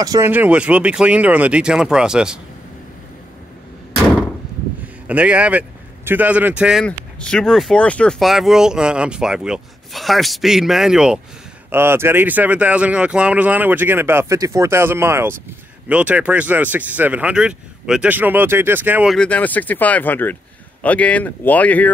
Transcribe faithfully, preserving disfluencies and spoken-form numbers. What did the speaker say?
Boxer engine, which will be cleaned during the detailing process. And there you have it, two thousand ten Subaru Forester five-wheel, uh, I'm five-wheel, five-speed manual. Uh, it's got eighty-seven thousand kilometers on it, which again, about fifty-four thousand miles. Military price is down to sixty-seven hundred. With additional military discount, we'll get it down to sixty-five hundred. Again, while you're here,